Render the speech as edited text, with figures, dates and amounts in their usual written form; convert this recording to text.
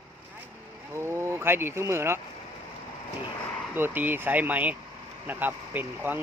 โอ้ ขายดีทุกมื้อเนาะ นี่โรตีสายไหมนะครับ เป็นของ